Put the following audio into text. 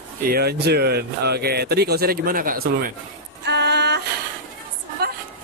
Yeonjun. Oke, tadi konsernya gimana, Kak, sebelumnya? Sumpah.